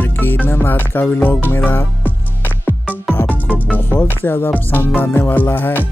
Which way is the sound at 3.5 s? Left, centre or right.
Centre.